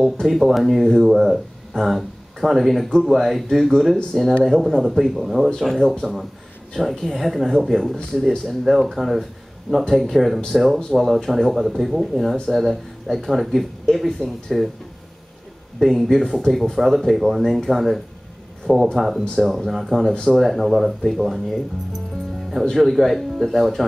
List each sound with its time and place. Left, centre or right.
0.0 s speech: centre
5.8 s speech: left
6.7 s speech: centre
15.8 s speech: centre
16.2 s speech: centre
16.4 s speech: centre
16.7 s speech: centre
22.8 s speech: centre